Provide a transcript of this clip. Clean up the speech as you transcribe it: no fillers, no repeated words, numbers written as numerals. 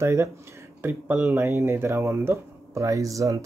ಇದೆ. 999 ಇದರ ಒಂದು ಪ್ರೈಸ್ ಅಂತ.